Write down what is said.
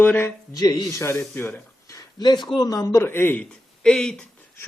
C'yi işaretliyor. Let's go number 8. 8.